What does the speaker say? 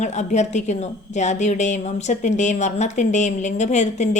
അഭ്യർത്ഥിക്കുന്നു. ജാതിയുടെയും വംശത്തിന്റെയും വർണ്ണത്തിന്റെയും ലിംഗഭേദത്തിന്റെയും.